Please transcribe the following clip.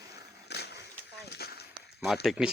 మా టెక్నీషియన్.